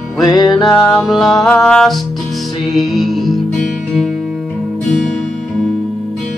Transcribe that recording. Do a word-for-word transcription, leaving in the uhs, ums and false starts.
When I'm lost at sea.